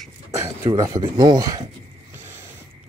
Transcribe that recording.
Do it up a bit more.